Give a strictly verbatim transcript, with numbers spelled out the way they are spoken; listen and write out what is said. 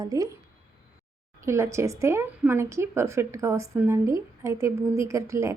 ఇలా చేస్తే మనకి పర్ఫెక్ట్గా వస్తుందండి. అయితే బూందీ గరిటె.